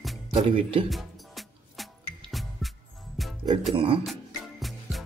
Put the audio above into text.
தடவிட்டு எடுத்துக்கலாம்.